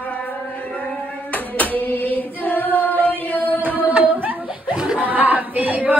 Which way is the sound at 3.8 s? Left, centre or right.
Right.